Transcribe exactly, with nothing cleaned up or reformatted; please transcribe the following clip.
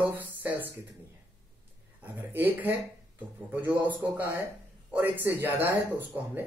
Of sales कितनी है। अगर एक है तो प्रोटोजोआ उसको कहा है, और एक से ज्यादा है तो उसको हमने।